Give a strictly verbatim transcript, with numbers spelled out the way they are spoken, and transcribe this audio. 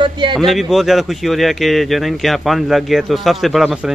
हमें भी बहुत ज़्यादा खुशी हो रही है कि जो है ना इनके यहाँ पानी लग गया है, तो सबसे बड़ा मसला।